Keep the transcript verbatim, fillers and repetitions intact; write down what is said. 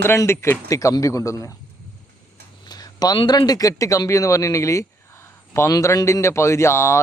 പന്ത്രണ്ട് കെട്ട് കമ്പി കൊണ്ടുവന്ന്. പന്ത്രണ്ട് കെട്ട് കമ്പി എന്ന് പറഞ്ഞിട്ടുണ്ടെങ്കിൽ പന്ത്രണ്ടിന്റെ പകുതി ആറ്.